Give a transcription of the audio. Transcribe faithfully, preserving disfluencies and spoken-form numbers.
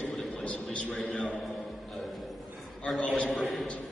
Put in place, at least right now, uh, aren't always perfect.